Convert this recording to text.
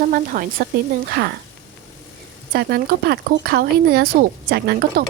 น้ำมันหอยสักนิดนึงค่ะ จากนั้นก็ผัดคลุกเคล้าให้เนื้อสุก จากนั้นก็ตก